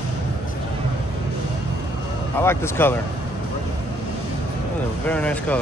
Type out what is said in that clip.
I like this color. That's a very nice color.